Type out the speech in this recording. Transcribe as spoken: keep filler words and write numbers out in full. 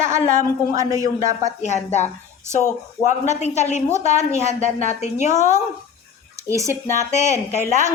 Alam kung ano yung dapat ihanda. So, huwag natin kalimutan, ihanda natin yung isip natin. Kailangan